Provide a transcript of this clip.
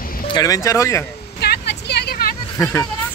Adventure हो गया। मछली आ गया हाथ में।